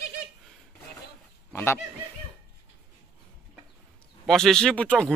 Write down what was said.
Mantap. Posisi pucuk.